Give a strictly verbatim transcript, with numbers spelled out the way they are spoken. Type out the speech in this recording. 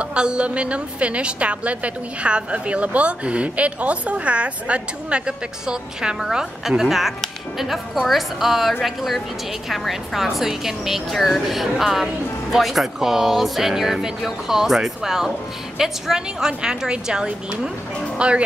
Aluminum finished tablet that we have available. Mm-hmm. It also has a two megapixel camera at the Mm-hmm. back, and of course a regular V G A camera in front, so you can make your um, voice Skype calls calls and your and video calls right. as well. It's running on Android Jelly Bean already.